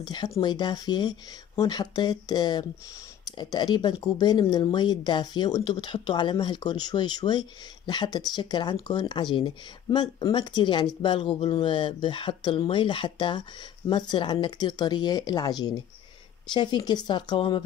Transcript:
بدي أحط مي دافية. هون حطيت تقريبا كوبين من المي الدافية، وأنتم بتحطوا على مهلكم شوي شوي لحتى تشكل عندكم عجينة. ما كتير يعني تبالغوا بحط المي لحتى ما تصير عندنا كتير طرية العجينة. شايفين كيف صار قوامها؟